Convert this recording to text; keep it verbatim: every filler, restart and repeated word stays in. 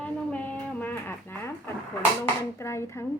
น้องแมวมาอาบน้ำปัดขนลงกรรไกรทั้ง